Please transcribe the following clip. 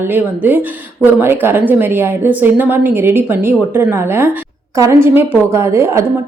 வந்து ஒரு மாதிரி கரைஞ்ச மாதிரி ஆயிடுது. ஸோ இந்த மாதிரி நீங்கள் ரெடி பண்ணி ஒட்டுறதுனால கரைஞ்சுமே போகாது. அது மட்டும்.